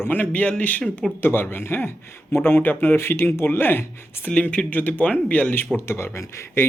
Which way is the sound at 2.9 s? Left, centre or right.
Left.